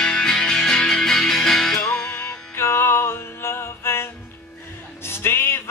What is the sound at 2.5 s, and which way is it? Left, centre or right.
Music, left.